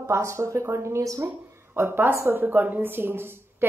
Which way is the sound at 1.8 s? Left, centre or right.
Right.